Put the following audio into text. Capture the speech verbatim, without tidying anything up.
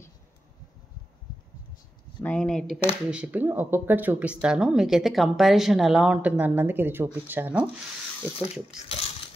Nine eighty five free shipping. ఒక్కొక్కటి చూపిస్తాను మీకైతే, కంపారిజన్ ఎలా ఉంటుంది అన్నందుకు ఇది చూపించాను. ఇప్పుడు చూపిస్తాను.